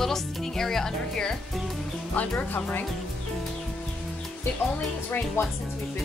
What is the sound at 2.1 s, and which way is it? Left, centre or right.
Speech, left.